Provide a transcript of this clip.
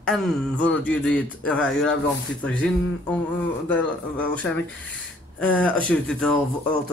En voordat jullie het, ja, jullie hebben al de titel gezien, waarschijnlijk. Als jullie de titel al